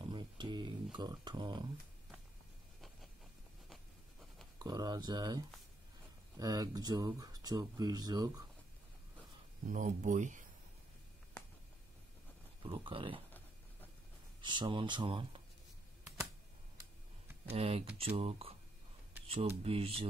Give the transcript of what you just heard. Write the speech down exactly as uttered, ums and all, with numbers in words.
Committee গঠন করা যায় এক যোগ চব্বিশ যোগ নব্বই প্রকারে সমান সমান এক যোগ চব্বিশ যোগ।